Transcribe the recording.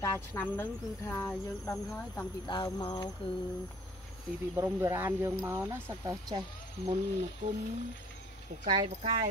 ការឆ្នាំហ្នឹងគឺថាយើងដឹងហើយតាំងពីដើមមកគឺពីបរមបុរាណយើងមកណាសុទ្ធតែចេះមន្តអាគមពូកែពូកែ។